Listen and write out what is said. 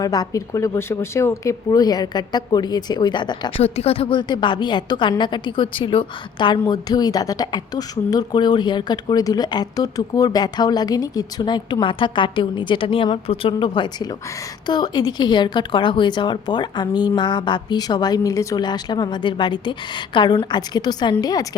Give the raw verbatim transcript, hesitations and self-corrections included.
আমার বাপির কোলে বসে বসে ওকে পুরো হেয়ার কাটটা করিয়েছে ওই দাদাটা। সত্যি কথা বলতে বাবি এত কান্নাকাটি করছিল, তার মধ্যেও এই দাদাটা এত সুন্দর করে ওর হেয়ার কাট করে দিল, এতটুকু ওর ব্যথাও লাগেনি, কিচ্ছু না, একটু মাথা কাটেও নি, যেটা নিয়ে আমার প্রচণ্ড ভয় ছিল। তো এদিকে হেয়ার কাট করা হয়ে যাওয়ার পর আমি, মা, বাপি সবাই মিলে চলে আসলাম আমাদের বাড়িতে, কারণ আজকে তো সানডে, আজকে।